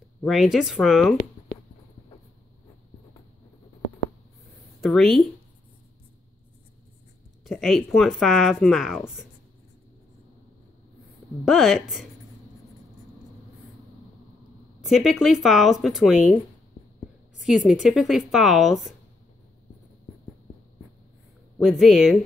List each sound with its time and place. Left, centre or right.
0.2 s speech: centre
4.8 s speech: centre
7.4 s speech: centre
11.4 s speech: centre
14.8 s speech: centre
17.5 s speech: centre
21.5 s speech: centre